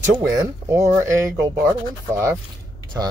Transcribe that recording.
To win, or a gold bar to win 5 times.